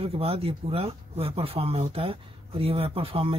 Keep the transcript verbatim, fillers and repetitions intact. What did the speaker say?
के बाद ये पूरा वेपर फॉर्म में होता है और ये वेपर फॉर्म में।